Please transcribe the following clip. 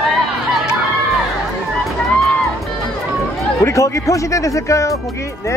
우리 거기 표시된 됐을까요? 거기? 네.